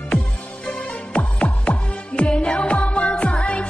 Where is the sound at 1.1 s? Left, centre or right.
Left.